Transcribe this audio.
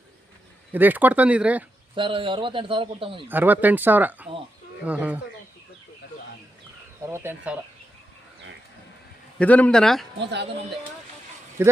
ಇದು ಎಷ್ಟು ಕೊಡ್ತಂದಿದ್ರಿ? ಸರ್, 68,000 ಕೊಡ್ತಾ ಬಂದಿದ್ವಿ. 68,000. ಹ್ಞೂ. ಹಾಂ ಹಾಂ 68,000. ಇದು ನಿಮ್ದೇನಾ? ಹ್ಞೂ ಸರ್, ಅದು ನಮ್ಮದೇ. ಇದು.